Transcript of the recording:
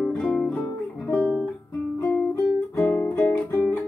(no speech)